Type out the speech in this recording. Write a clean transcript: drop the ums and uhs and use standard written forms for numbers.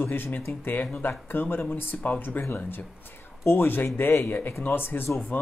Do regimento interno da Câmara Municipal de Uberlândia. Hoje a ideia é que nós resolvamos.